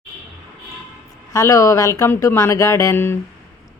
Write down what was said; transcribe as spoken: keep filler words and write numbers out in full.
Hello, welcome to మన garden.